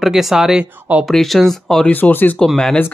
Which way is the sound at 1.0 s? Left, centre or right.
Centre.